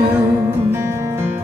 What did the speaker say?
You.